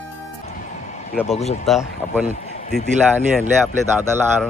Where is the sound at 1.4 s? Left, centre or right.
Centre.